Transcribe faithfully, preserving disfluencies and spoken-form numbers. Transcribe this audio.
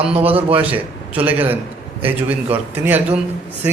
বছর বয়সে চলে গেলেন এই জুবিন গর্গ। তিনি একজন।